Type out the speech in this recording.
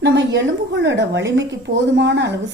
நம்ம எலும்புகளோட வலிமைக்கு போதுமான அளவு.